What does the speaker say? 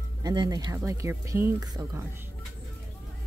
And then they have like your pinks. Oh gosh.